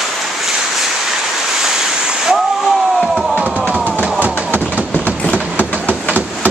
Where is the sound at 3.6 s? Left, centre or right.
Centre.